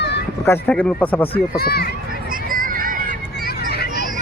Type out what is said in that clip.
ওর কাছে থাকেন, ওর পাশাপাশি, ওর পাশাপাশি।